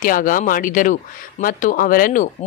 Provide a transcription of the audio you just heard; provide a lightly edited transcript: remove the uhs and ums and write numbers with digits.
ತ್ಯಾಗ ಮಾಡಿದರು ಮತ್ತು ಅವರನ್ನು.